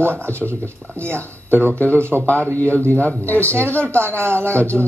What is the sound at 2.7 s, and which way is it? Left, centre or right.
Speech, left.